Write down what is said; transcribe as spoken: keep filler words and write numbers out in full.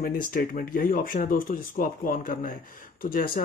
Many statement, यही option है दोस्तों जिसको आपको ऑन करना है। तो जैसे।